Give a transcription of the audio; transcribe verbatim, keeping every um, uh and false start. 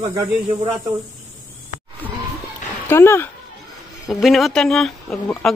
Magagin sa burato. Kana. Magbinuotan ha. Ag, ag.